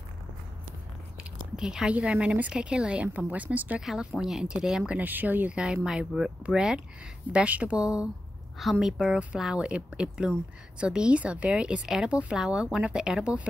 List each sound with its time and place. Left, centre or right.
1.6 s a woman's voice: centre
3.8 s a woman's voice: centre
4.9 s speech: right
5.6 s a woman's voice: centre